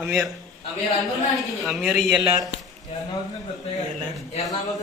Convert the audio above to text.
Ameer ELR.